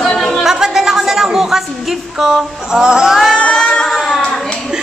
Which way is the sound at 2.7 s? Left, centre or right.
Centre.